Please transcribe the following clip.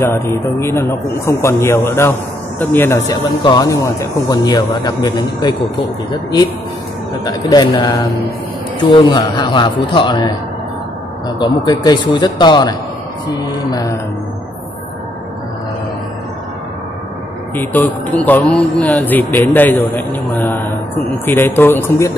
Giờ thì tôi nghĩ là nó cũng không còn nhiều nữa đâu. Tất nhiên là sẽ vẫn có nhưng mà sẽ không còn nhiều, và đặc biệt là những cây cổ thụ thì rất ít. Tại cái đền Chuông ở Hạ Hòa, Phú Thọ này có một cây cây sui rất to này. Khi tôi cũng có dịp đến đây rồi đấy, nhưng mà khi đấy tôi cũng không biết.